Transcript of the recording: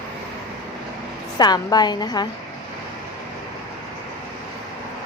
3 ใบนะคะ